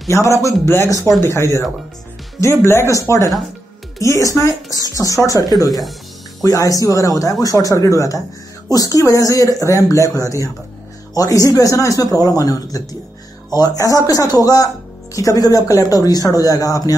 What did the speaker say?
यहाँ पर आपको एक ब्लैक स्पॉट दिखाई दे रहा होगा। जो ये ब्लैक स्पॉट है ना, ये इसमें शॉर्ट सर्किट हो गया, कोई आईसी वगैरह होता है, कोई शॉर्ट सर्किट हो जाता है, उसकी वजह से ये रैम ब्लैक हो जाती है यहाँ पर, और इसी की वजह से ना इसमें प्रॉब्लम आने लगती है। और ऐसा आपके साथ होगा कि कभी कभी आपका लैपटॉप रीस्टार्ट हो जाएगा अपने।